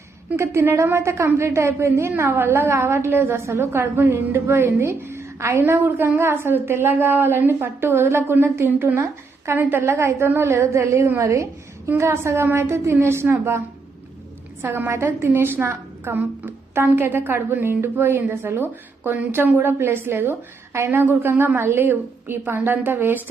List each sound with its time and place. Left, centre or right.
0.3 s a woman's voice: right
9.9 s a woman's voice: right
14.6 s a woman's voice: right